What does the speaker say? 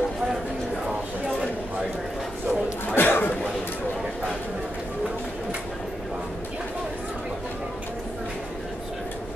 The conference, like so I have the money until I get back and they reimburse me.